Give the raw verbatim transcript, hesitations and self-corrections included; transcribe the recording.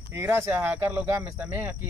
Y gracias a Carlos Gámez también aquí.